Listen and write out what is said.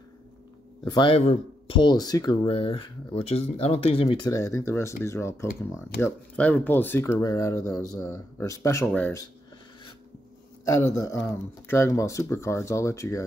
If I ever pull a secret rare, which is, I don't think it's gonna be today. I think the rest of these are all Pokemon. Yep. If I ever pull a secret rare out of those, or special rares out of the Dragon Ball Super cards, I'll let you guys.